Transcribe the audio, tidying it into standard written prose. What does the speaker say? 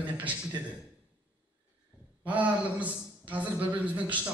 Қашып кетеді. Барлығымыз қазір бір бірімізбен күшті.